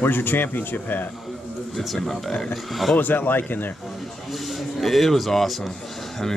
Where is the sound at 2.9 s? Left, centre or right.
Left.